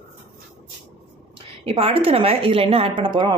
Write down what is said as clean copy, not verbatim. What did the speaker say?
இப்போ அடுத்து நம்ம இதில் என்ன ஆட் பண்ண போகிறோம்?